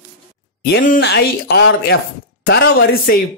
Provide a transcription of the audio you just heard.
NIRF தரவரிசை.